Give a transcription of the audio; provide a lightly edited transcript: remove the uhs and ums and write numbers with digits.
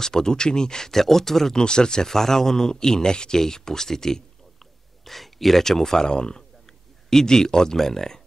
Gospod učini, te otvrdnu srce faraonu i ne htje ih pustiti. I reče mu faraon: Idi od mene.